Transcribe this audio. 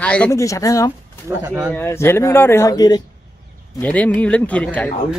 Có miếng kia sạch hơn không? Sạch hơn. Vậy lấy miếng đó đi thôi kia đi. Vậy để miếng lấy miếng kia đi chạy.